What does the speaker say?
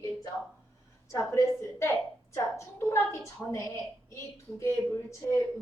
겠죠. 자, 그랬을 때, 자, 충돌하기 전에 이 두 개의 물체의